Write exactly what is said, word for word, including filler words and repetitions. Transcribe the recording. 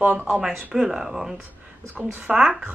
Van al mijn spullen. Want het komt vaak.